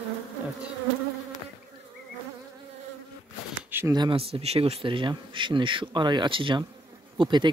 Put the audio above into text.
Evet. Şimdi hemen size bir şey göstereceğim. Şimdi şu arayı açacağım. Bu petek.